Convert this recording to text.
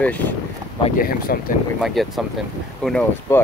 Fish. Might get him something, we might get something, who knows. But